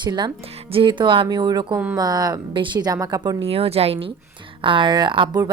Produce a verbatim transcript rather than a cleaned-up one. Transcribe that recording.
ছিলাম, যেহেতু আমি ওইরকম বেশি জামা কাপড় নিয়েও যাইনি। আর আব্বুর।